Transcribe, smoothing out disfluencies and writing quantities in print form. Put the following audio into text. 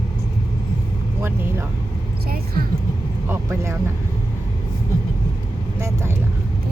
งวดนี้เหรอ ใช่ค่ะ ออกไปแล้วนะ แน่ใจเหรอ?